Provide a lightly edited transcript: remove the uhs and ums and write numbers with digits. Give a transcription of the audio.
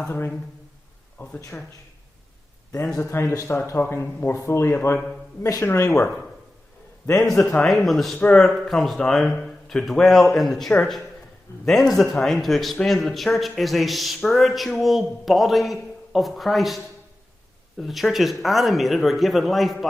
Gathering of the church. Then's the time to start talking more fully about missionary work. Then's the time when the Spirit comes down to dwell in the church. Then's the time to explain that the church is a spiritual body of Christ. That the church is animated or given life by